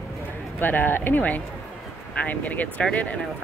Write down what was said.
But anyway, I'm gonna get started and I will